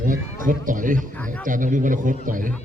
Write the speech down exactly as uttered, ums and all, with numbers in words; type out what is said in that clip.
โค้ชต่อยอาจารย์ต้องเรียกว่าโค้ชต่อย